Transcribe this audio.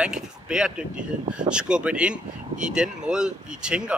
Hvordan kan vi få bæredygtigheden skubbet ind i den måde, vi tænker?